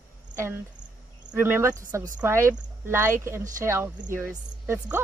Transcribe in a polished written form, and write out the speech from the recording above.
And remember to subscribe, like, and share our videos. Let's go.